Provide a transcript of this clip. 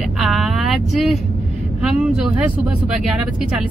आज हम जो है सुबह सुबह 11:40।